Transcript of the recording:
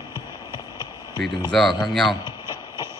Tùy từng giờ khác nhau.